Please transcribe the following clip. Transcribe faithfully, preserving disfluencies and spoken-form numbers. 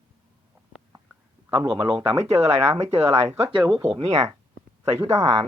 ตำรวจมาลงแต่ไม่เจออะไรนะไม่เจออะไรก็เจอพวกผมนี่ไงใส่ชุดทหาร